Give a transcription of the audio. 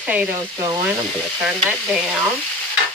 Potatoes going. I'm going to turn that down.